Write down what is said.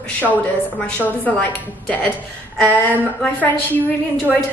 Shoulders, and my shoulders are like dead. My friend, she really enjoyed